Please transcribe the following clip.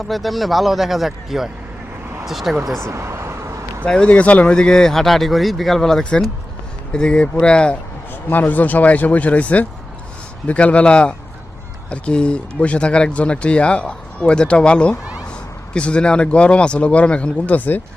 আপনার তেমনি ভালো, দেখা যাক কি হয়, চেষ্টা করতেছি। যাই ওইদিকে চলেন, ওইদিকে হাঁটাহাঁটি করি। বিকালবেলা দেখছেন এদিকে পুরা মানুষজন সবাই এসে বসে রয়েছে। বিকালবেলা আর কি বসে থাকার একজন একটা ইয়া, ওয়েদারটাও ভালো। কিছুদিনে অনেক গরম আসলো, গরম এখন কমতেছে।